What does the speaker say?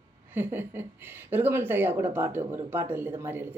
விருகமன் ஐயா கூட ஒரு பாட்டு இது மாதிரி எழுதி.